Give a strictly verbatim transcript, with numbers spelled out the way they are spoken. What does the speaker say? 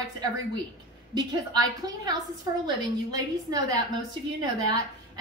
Every week because I clean houses for a living. You ladies know that. Most of you know that.